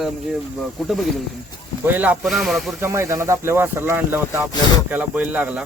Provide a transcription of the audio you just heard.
म्हणजे कुठं बघितलं तुम्ही? बैल आपण अमरापूरच्या मैदानात आपल्या वासरला आणला होता, आपल्या डोक्याला बैल लागला.